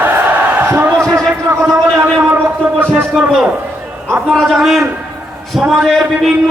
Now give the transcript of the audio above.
সর্বশেষ একটা কথা বলে আমি আমার বক্তব্য শেষ করব। আপনারা জানেন, সমাজের বিভিন্ন